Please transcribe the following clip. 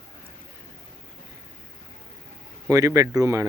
ഒരു ബെഡ്റൂമാണ്.